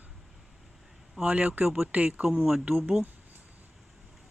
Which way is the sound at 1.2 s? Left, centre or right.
Right.